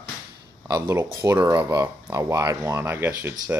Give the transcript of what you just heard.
A little quarter of a wide one, I guess you'd say.